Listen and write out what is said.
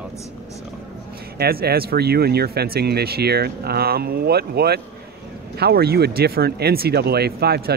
So, as for you and your fencing this year, how are you a different NCAA 5-touch